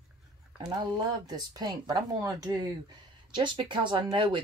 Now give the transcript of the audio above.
And I love this pink, but I'm going to do, just because I know